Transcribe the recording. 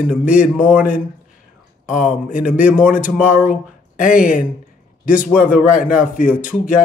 In the mid-morning tomorrow, and this weather right now feel too